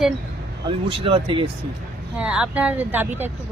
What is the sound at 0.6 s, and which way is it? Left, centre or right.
Speech, centre.